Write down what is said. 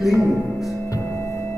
Klingt.